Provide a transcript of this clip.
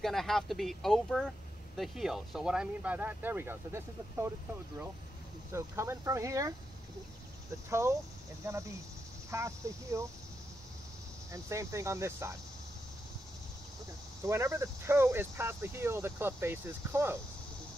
Gonna have to be over the heel. So what I mean by that, there we go. So this is a toe-to-toe drill. So coming from here, the toe is gonna be past the heel, and same thing on this side. Okay. So whenever the toe is past the heel, the club face is closed.